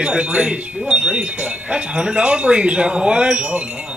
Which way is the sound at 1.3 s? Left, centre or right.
Right.